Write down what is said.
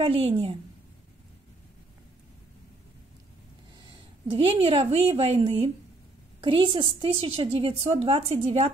Поколения. Две мировые войны, кризис 1929.